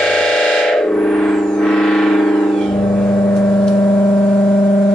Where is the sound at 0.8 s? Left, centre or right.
Left.